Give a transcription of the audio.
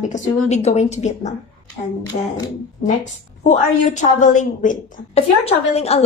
Because we will be going to Vietnam. And then next, who are you traveling with? If you're traveling alone,